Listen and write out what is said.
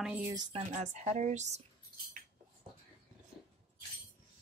I want to use them as headers.